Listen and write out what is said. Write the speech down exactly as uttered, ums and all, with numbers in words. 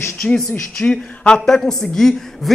Insistir, insistir, até conseguir.